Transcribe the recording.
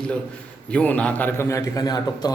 घेऊन हा कार्यक्रम या ठिकाणी आटोपतो.